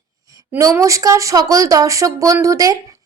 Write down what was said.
নমস্কার সকল দর্শক বন্ধুদের।